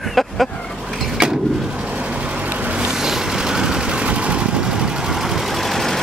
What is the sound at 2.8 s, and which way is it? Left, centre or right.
Vehicle, centre.